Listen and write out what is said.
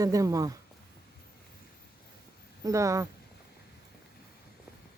Нема. Да.